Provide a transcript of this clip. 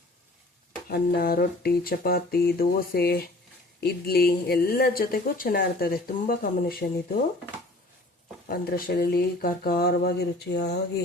ಅನ್ನ, ರೊಟ್ಟಿ, ಚಪಾತಿ, ದೋಸೆ, ಇಡ್ಲಿ ಎಲ್ಲ ಜೊತೆಗೂ ಚೆನ್ನಾಗಿರ್ತದೆ. ತುಂಬ ಕಾಂಬಿನೇಷನ್ ಇದು. ಆಂಧ್ರ ಶೈಲಿಯಲ್ಲಿ ಖಾರ ಖಾರವಾಗಿ ರುಚಿಯಾಗಿ.